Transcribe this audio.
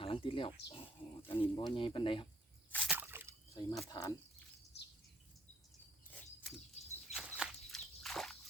หลังติดแล้วโอ้โหตอนนี้บ่ใหญ่ปานใดครับ ใส่มาตรฐาน